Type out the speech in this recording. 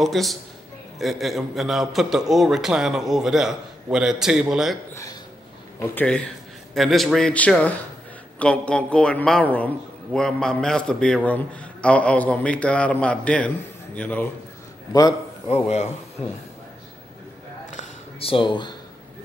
Focus. And I'll put the old recliner over there where that table at. Okay. And this red chair gonna go in my room, where my master bedroom. I was gonna make that out of my den, you know. But, oh well. So.